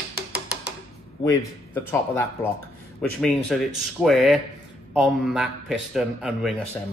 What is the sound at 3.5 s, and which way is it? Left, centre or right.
A man's voice, centre.